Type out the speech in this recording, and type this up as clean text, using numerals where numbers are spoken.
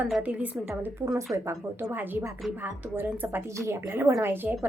15 ते 20 मिनिटामध्ये पूर्ण स्वयंपाक होतो. भाजी, भाकरी, भात, वरण, चपाती जी आपल्याला बनवायची आहे.